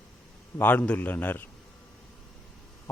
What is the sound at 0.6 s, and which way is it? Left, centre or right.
Speech, left.